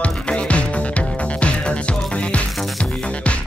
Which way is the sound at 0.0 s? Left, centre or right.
Left.